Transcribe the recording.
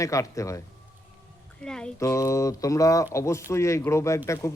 কাটতে হয়। রাইট। তো তোমরা অবশ্যই এই গ্রো ব্যাগটা খুব